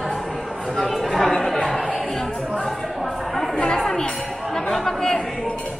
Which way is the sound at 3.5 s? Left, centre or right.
Centre.